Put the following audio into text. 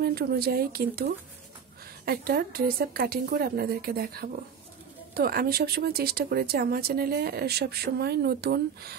অনুযায়ী কিন্তু একটা dress up cutting করে আপনাদেরকে দেখাবো। তো আমি সবসময় চেষ্টা করেছি আমার চ্যানেলে সবসময় নতুন